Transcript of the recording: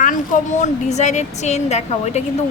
Uncommon ডিজাইনের chain দেখাবো। এটা কিন্তু।